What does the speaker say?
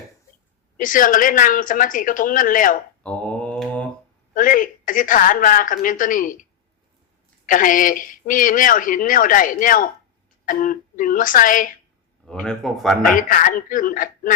ไปเสื่องก็เลยนั่งสมาธิกับถุงเงินแล้ว อ๋อ ก็เลยอธิษฐานว่าคันแม่นตัวนี้ก็ให้มีแนวเห็นแนวใดแนว อันดึงมาใส่ โอ้ในความฝันนะ อธิษฐานขึ้นอัน